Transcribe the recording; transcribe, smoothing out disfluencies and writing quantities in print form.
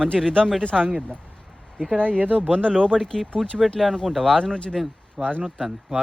మంచి రిధం పెట్టి సాంగ్ ఇద్దాం. ఇక్కడ ఏదో బొంద లోపలికి పూడ్చిపెట్టలే అనుకుంటా, వాసన వచ్చింది, వాసన వస్తుంది.